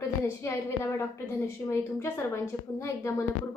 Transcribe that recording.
Dhanashree Ayurveda doctor धनश्रीमध्ये तुमच्या सर्वांचे पुन्हा एकदा मनपूर्वक.